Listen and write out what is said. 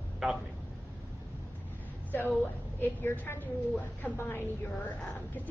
Balcony. So if you're trying to combine your casino